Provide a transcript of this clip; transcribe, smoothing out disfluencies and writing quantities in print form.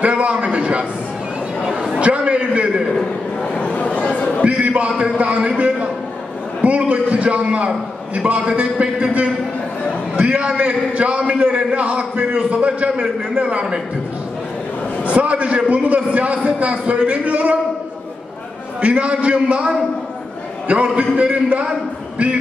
Devam edeceğiz. Cemevleri bir ibadethanedir. Buradaki canlar ibadet etmektedir. Diyanet camilere ne hak veriyorsa da cemevlerine vermektedir. Sadece bunu da siyaseten söylemiyorum. İnancımdan, gördüklerimden,